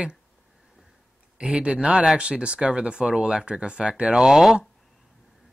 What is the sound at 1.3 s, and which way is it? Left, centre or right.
Speech, right.